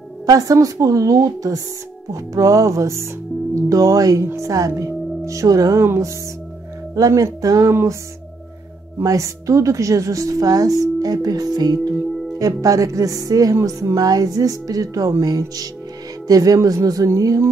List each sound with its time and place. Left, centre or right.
0.3 s speech: right
2.1 s music: right
3.6 s speech: right
5.9 s music: right
7.0 s speech: right
8.9 s speech: right